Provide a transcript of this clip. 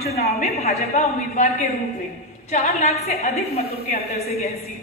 चुनाव में भाजपा उम्मीदवार के रूप में 4 लाख से अधिक मतों के अंतर से यह सीट।